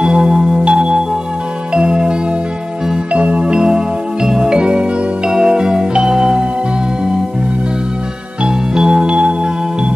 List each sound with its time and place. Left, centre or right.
0.0 s music: centre
8.5 s music: centre